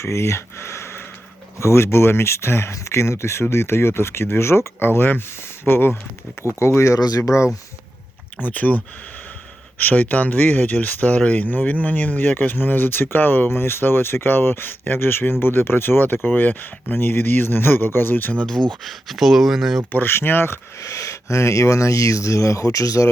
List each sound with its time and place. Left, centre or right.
0.0 s speech: left
6.6 s speech: left
8.4 s speech: left
18.4 s speech: centre
19.9 s speech: left
20.7 s speech: left